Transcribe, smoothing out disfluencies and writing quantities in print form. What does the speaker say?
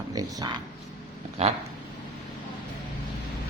เลข3นะครับ